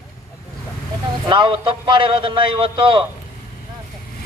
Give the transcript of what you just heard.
ನಾವು ತಪ್ಪು ಮಾಡಿರೋದನ್ನ ಇವತ್ತು.